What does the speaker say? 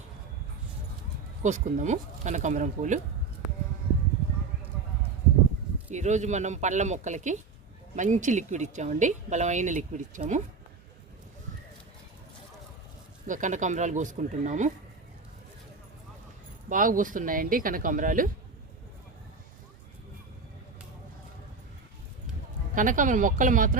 కోసుకుందాము కనకాంబరం పూలు. ఈరోజు మనం పండ్ల మొక్కలకి మంచి లిక్విడ్ ఇచ్చామండి, బలమైన లిక్విడ్ ఇచ్చాము. ఇంకా కనకాంబరాలు కోసుకుంటున్నాము. బాగా పూస్తున్నాయండి కనకాంబరాలు. కనకాంబరం మొక్కలు మాత్రం.